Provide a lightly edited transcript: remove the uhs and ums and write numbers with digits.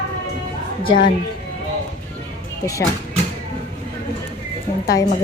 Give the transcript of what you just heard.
Diyan. Ito siya. Yan tayo mag